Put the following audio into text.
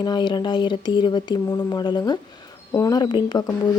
2023 மாடலுங்க. ஓனர் அப்படின்னு பார்க்கும்போது.